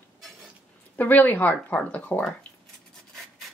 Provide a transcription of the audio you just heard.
The really hard part of the core.